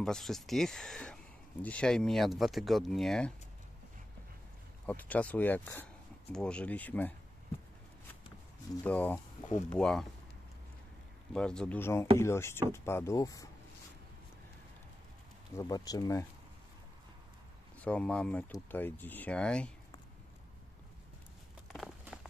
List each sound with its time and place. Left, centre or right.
0.0 s speech: centre
4.8 s speech: centre
8.8 s speech: centre
11.3 s speech: centre
15.5 s speech: centre
17.7 s speech: centre
21.7 s walk: centre